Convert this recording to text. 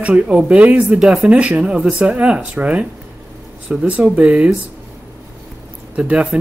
Actually obeys the definition of the set S, right? So this obeys the definition.